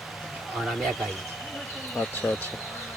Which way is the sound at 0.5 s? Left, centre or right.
Centre.